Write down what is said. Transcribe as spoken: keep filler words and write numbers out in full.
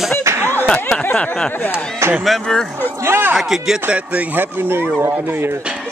Remember? Yeah. I could get that thing. Happy New Year. Happy New Year.